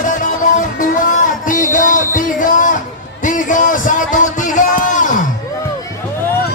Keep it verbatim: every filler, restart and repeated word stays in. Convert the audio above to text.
Nomor dua tiga tiga tiga satu tiga.